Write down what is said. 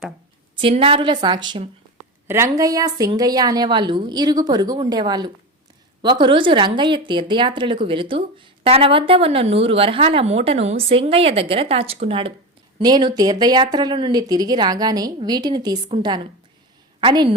చిన్నారుల సాక్ష్యం. రంగయ్య, సింగయ్య అనేవాళ్ళు ఇరుగు పొరుగు ఉండేవాళ్ళు. ఒకరోజు రంగయ్య తీర్థయాత్రలకు వెళుతూ తన వద్ద ఉన్న 100 వరహాల మూటను సింగయ్య దగ్గర దాచుకున్నాడు. నేను తీర్థయాత్రల నుండి తిరిగి రాగానే వీటిని తీసుకుంటాను అని.